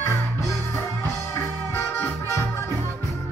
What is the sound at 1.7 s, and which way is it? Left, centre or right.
Music, left.